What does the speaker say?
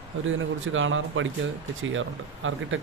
അവരിതിനെക്കുറിച്ച് കാണാറും പഠിക്കുകയൊക്കെ ചെയ്യാറുണ്ട്. ആർക്കിടെക്ട്.